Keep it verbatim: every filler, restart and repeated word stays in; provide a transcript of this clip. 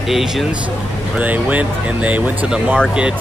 Asians, where they went and they went to the market.